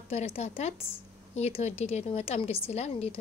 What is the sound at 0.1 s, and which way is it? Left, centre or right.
A woman's voice, left.